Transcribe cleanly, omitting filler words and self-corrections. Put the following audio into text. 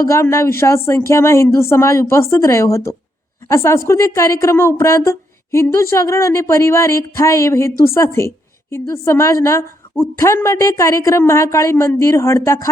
ગામના વિશાળ સંખ્યામાં હિન્દુ સમાજ ઉપસ્થિત રહ્યો હતો. આ સાંસ્કૃતિક કાર્યક્રમો ઉપરાંત હિન્દુ જાગરણ અને પરિવાર એક થાય એ હેતુ સાથે હિન્દુ સમાજના ઉત્થાન માટે કાર્યક્રમ મહાકાળી મંદિર હડતા.